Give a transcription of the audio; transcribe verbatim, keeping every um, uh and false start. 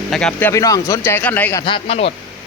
นะครับเตือพี่น้องสนใจขั้นไหนก็ทักมาโหลด